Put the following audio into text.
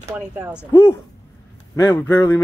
20,000. Whew. Man, we barely